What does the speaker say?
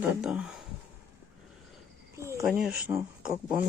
Да. Конечно, как бы он.